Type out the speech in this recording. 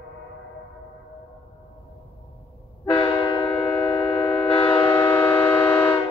(no speech)